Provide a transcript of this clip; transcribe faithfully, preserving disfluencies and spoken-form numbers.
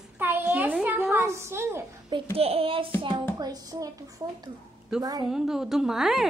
Tá, esse é o roxinho, porque esse é um coisinha do fundo. Do mar. Fundo do mar?